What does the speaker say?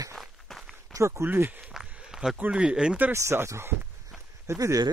Ciò a cui lui è interessato è vedere.